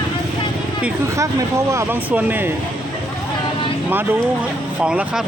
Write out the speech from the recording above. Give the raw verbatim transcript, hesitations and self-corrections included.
ที่คึกคักเนี่ยเพราะว่าบางส่วนนี่ มาดูของราคา